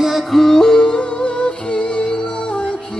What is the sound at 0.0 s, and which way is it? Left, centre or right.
Music, centre.